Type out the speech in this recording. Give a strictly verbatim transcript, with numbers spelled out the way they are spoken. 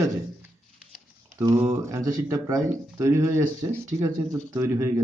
আছে? তো অ্যান্সার শিটটা প্রায় তৈরি হয়ে এসছে, ঠিক আছে? তো তৈরি হয়ে গেলে।